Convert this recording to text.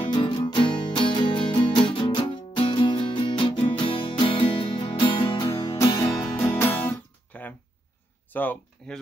Okay, so here's